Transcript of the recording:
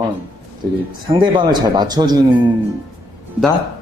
되게 상대방을 잘 맞춰준다?